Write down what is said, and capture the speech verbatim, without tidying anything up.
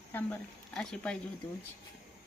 थांब बरं, अशी पाहिजे होती उंची.